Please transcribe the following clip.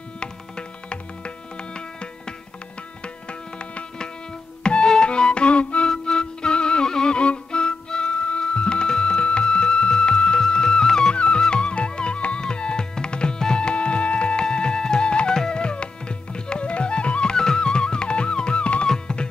(no speech)